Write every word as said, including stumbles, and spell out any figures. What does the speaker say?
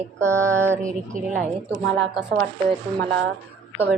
एक रेडी केलेला आहे. तुम्हाला कसं वाटतोय तुम्हाला कमेंट.